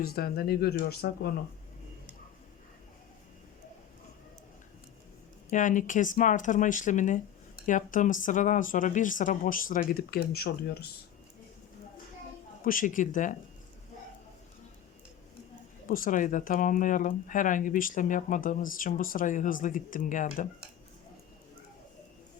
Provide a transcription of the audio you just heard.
Yüzden de ne görüyorsak onu. Yani kesme artırma işlemini yaptığımız sıradan sonra bir sıra boş sıra gidip gelmiş oluyoruz. Bu şekilde bu sırayı da tamamlayalım. Herhangi bir işlem yapmadığımız için bu sırayı hızlı gittim geldim.